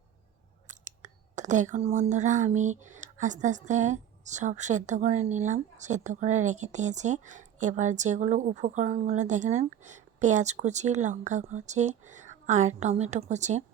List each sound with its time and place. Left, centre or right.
0.7 s speech: right